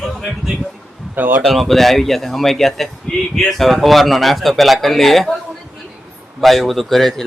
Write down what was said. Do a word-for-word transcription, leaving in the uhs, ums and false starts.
તો હોટલમાં બધા આવી ગયા છે, હમાઈ ગયા છે. હવે સવારનો નાસ્તો પેલા કરી લઈએ. બાયું બધું ઘરેથી.